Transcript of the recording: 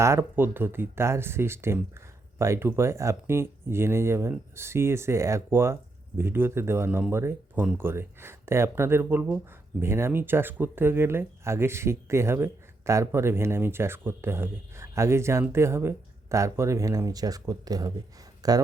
তার পদ্ধতি, তার সিস্টেম পাই টু পাই আপনি জেনে যাবেন সিএসএ অ্যাকোয়া ভিডিওতে দেওয়া নম্বরে ফোন করে। তাই আপনাদের বলবো, ভেনামি চাষ করতে গেলে আগে শিখতে হবে, তারপরে ভেনামি চাষ করতে হবে। আগে জানতে হবে, তারপরে ভেনামি চাষ করতে হবে। কারণ।